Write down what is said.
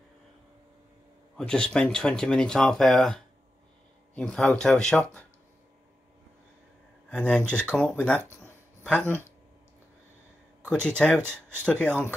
I just spent 20 minutes, half hour in Photoshop and then just come up with that pattern, cut it out, stuck it on.